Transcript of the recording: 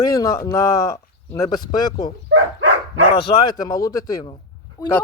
Ви на небезпеку наражаєте малу дитину. У нього.